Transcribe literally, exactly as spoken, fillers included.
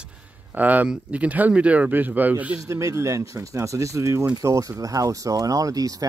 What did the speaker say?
Um, you can tell me there a bit about... Yeah, this is the middle entrance now, so this will be one closer to the house. So, and all of these